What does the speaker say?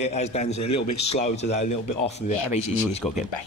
As Dan said, a little bit slow today, a little bit off of it. Yeah, but he's got to get back.